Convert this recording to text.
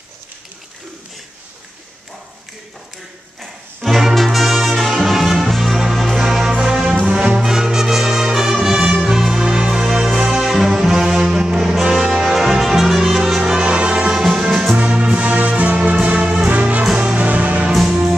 (no speech)